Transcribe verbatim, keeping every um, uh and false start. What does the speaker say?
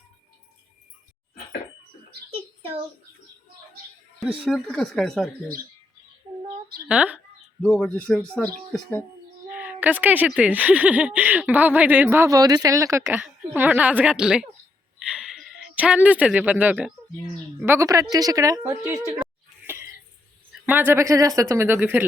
Shirt कसं काय सारखे? हा. दोघांचे शर्ट सारखे कसं काय? कस काय शेती भाऊ माहिती, भाऊ भाऊ दिसायला नको का, म्हणून आज घातले. छान दिसते ते पण दोघं. बघू प्रत्युष इकडं. माझ्यापेक्षा जास्त तुम्ही दोघी फिरला.